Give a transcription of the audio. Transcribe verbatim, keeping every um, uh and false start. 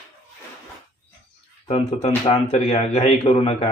तंतोतंत अंतर घ्या, घाई करू नका.